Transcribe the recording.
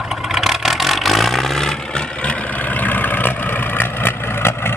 (no speech)